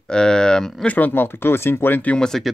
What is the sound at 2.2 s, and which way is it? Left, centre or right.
Speech, centre.